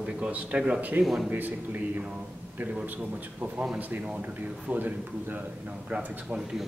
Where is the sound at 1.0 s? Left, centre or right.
Centre.